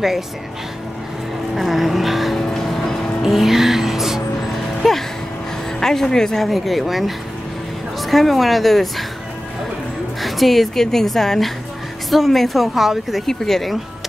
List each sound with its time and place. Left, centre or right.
1.5 s speech: centre
2.3 s music: centre
3.2 s music: centre
4.8 s music: centre
5.8 s speech: centre
10.2 s speech: centre